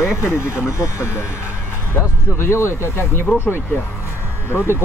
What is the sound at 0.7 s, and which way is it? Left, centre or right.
Speech, left.